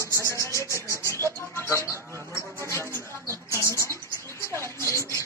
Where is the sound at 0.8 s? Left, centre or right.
Right.